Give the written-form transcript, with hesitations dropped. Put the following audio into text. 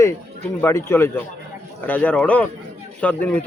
তুমি বাড়ি চলে যাও। রাজার অর্ডার, 7 দিন ভিতরে।